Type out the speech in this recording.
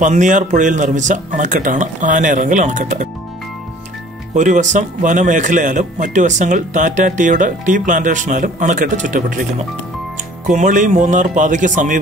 പന്നിയാർ പുഴയിൽ നിർമ്മിച്ച അണക്കെട്ടാണ് ആനയിറങ്കൽ അണക്കെട്ട്. ഒരു വശം വനമേഖലയാലും മറ്റു വശങ്ങൾ ടാറ്റ ടീയുടെ ടീ പ്ലാന്റേഷനാലും അണക്കെട്ട് ചുറ്റപ്പെട്ടിരിക്കുന്നു. കുമളി മൂന്നാർ പാതയ്ക്ക് സമീപ.